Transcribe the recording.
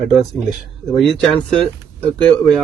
Advance English. അപ്പോൾ ഈ chance ഒക്കെ.